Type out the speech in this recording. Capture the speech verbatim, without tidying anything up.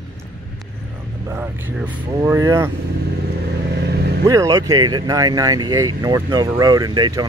On the back here for you. We are located at nine ninety-eight North Nova Road in Daytona.